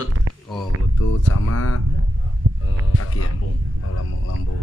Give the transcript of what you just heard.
Oh, lutut sama kaki ya? Lambung. Oh, lambung.